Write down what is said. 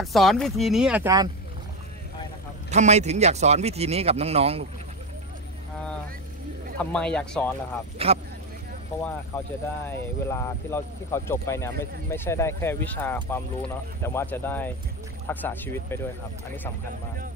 สอนวิธีนี้อาจารย์ ทำไมถึงอยากสอนวิธีนี้กับน้องๆลูก ทำไมอยากสอนเหรอครับ ครับ เพราะว่าเขาจะได้เวลาที่เขาจบไปเนี่ยไม่ใช่ได้แค่วิชาความรู้เนาะแต่ว่าจะได้ทักษะชีวิตไปด้วยครับ อันนี้สำคัญมาก